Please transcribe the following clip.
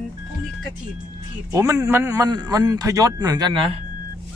พวกนี้กระถีบถีบ โอ้มันพยศเหมือนกันนะ